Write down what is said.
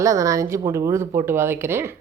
அதை நான் இஞ்சி பூண்டு விழுது போட்டு வதக்கிறேன்.